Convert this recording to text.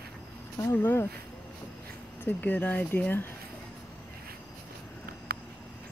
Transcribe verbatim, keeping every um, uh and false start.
Oh, look. It's a good idea.